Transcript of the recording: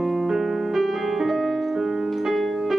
(no speech)